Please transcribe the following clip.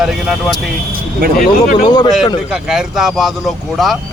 జరిగినటువంటి ఉప ఎన్నిక ఖైరతాబాద్లో కూడా.